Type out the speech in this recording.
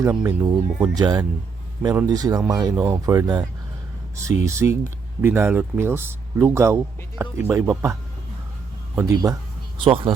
Silang menu bukod dyan. Meron din silang mga ino-offer na sisig, binalot meals, lugaw, at iba-iba pa. O di ba? Swak na.